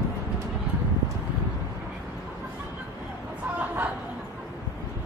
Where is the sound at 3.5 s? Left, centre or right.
Centre.